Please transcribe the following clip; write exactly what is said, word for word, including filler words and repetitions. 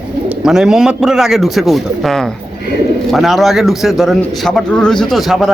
মানে মোহাম্মদপুরের আগে ঢুকছে কবুতর। হ্যাঁ। মানে আরো আগে ঢুকছে, ধরেন সাভার রয়েছে তো সাভার।